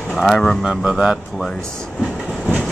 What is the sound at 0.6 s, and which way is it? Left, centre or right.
Speech, centre.